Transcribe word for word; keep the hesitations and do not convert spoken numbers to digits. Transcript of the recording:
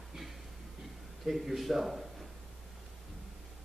Take yourself.